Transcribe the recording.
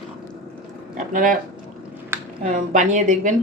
আপনারা বানিয়ে দেখবেন।